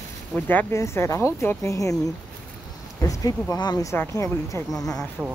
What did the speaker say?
With that being said, I hope y'all can hear me. There's people behind me, so I can't really take my mask off.